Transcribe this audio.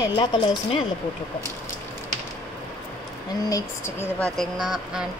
எல்லா கலர்ஸுமே அதில் போட்டிருக்கோம். அண்ட் நெக்ஸ்ட் இது பார்த்திங்கன்னா.